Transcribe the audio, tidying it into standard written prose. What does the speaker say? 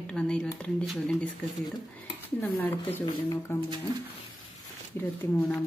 വന്ന 22 ചോദ്യം ഡിസ്കസ് ചെയ്തു. ഇനി നമ്മൾ അടുത്ത ചോദ്യം നോക്കാൻ പോവാണ്. 23-ാം.